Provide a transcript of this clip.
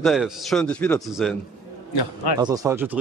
Dave, schön, dich wiederzusehen. Ja, hi. Hast du das falsche